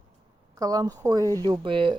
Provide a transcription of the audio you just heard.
Каланхоє любить.